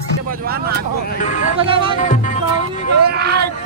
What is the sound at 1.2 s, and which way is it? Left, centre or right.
Music, left.